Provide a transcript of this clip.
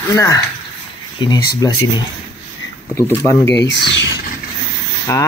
Nah, ini sebelah sini ketutupan guys.